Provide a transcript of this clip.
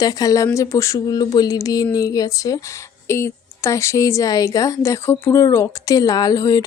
দেখালাম যে পশুগুলো বলি দিয়ে নিয়ে গেছে, এই তা সেই জায়গা দেখো পুরো রক্তে লাল হয়ে।